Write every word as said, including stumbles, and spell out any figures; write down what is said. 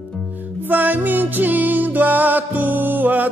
Vai mentindo a tua.